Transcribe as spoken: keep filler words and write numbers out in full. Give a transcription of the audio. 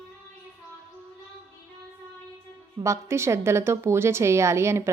భక్తి శ్రద్ధలతో పూజ చేయాలి అని.